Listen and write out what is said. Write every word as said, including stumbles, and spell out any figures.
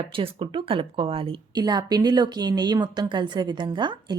చేసుకుంటూ కలుపుకోవాలి. ఇలా పిండిలోకి నెయ్యి మొత్తం కలిసే విధంగా.